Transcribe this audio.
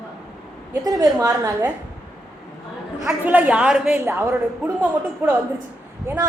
எத்தனை பேர் மாறினாங்க? ஆக்சுவலாக யாருமே இல்லை. அவருடைய குடும்பம் மட்டும் கூட வந்துருச்சு. ஏன்னா